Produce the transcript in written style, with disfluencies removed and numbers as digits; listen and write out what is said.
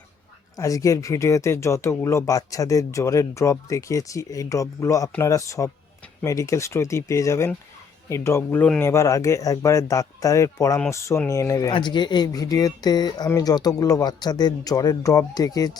আজকের ভিডিওতে যতগুলো বাচ্চাদের জ্বরের ড্রপ দেখিয়েছি, এই ড্রপগুলো আপনারা সব মেডিকেল স্টোরেতেই পেয়ে যাবেন। এই ড্রপগুলো নেবার আগে একবারে ডাক্তারের পরামর্শ নিয়ে নেবেন। আজকে এই ভিডিওতে আমি যতগুলো বাচ্চাদের জ্বরের ড্রপ দেখিয়েছি।